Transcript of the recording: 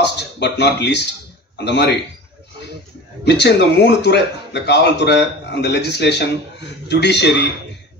Last but not least, அந்த மாதிரி மிச்சம் இந்த மூணு துறை, இந்த காவல்துறை, அந்த லெஜிஸ்லேஷன், ஜுடிஷியரி.